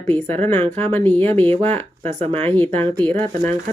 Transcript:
Saraṇaṃ gamanīyameva, tasmā hi taṃ tiratanaṃ